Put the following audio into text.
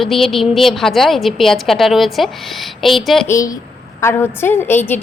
দিয়ে ডিম দিয়ে ভাজা, এই যে পেঁয়াজ কাটা রয়েছে এইটা, এই আর হচ্ছে এই যে।